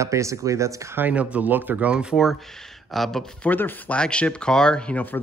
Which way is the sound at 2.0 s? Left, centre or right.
Centre.